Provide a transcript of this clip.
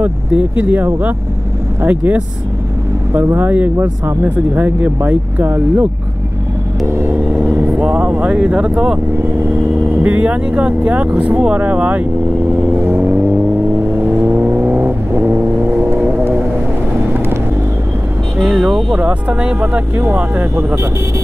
देख ही लिया होगा I guess, पर भाई एक बार सामने से दिखाएंगे बाइक का लुक। वाह भाई, इधर तो बिरयानी का क्या खुशबू आ रहा है भाई। इन लोगों को रास्ता नहीं पता क्यों आते हैं कोलकाता।